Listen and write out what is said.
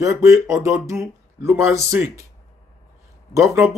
Tó yẹ pé ọdọọdún ló máa ń sick. Governor.